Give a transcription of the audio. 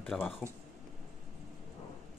Trabajo.